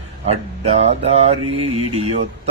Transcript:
ಅಡ್ಡ ದಾರಿ ಹಿಡಿಯೋ.